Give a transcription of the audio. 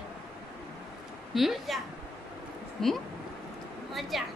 হুম হুম। মজা।